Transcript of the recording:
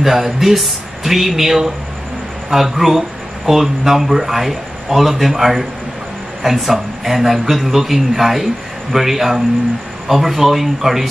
This three male group called Number I, all of them are handsome and a good-looking guy, very overflowing.